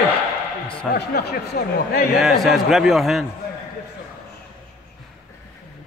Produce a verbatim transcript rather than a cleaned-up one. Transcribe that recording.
Għax naħxi f'sormok. Yes, yes, grab your hand.